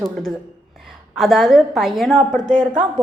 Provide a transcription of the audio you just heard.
சொல்லுது. அதாவது பையனும் அப்படித்தான் இருக்கான்.